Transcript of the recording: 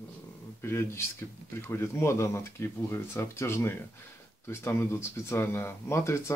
Периодически приходит мода на такие пуговицы обтяжные. То есть там идут специальная матрица.